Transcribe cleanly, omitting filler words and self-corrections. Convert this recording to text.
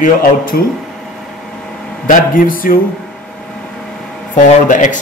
Out 2. That gives you for the